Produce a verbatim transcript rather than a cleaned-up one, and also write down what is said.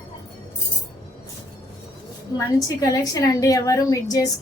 మంచి కలెక్షన్ అండి, ఎవరు మిస్ చేసుకో.